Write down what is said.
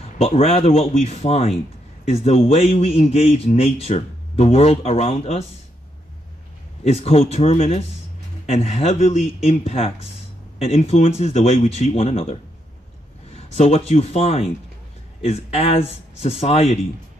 But rather what we find is the way we engage nature, the world around us, is coterminous and heavily impacts and influences the way we treat one another. So what you find is as society